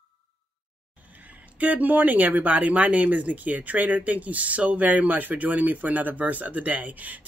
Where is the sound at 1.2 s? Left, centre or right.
Right.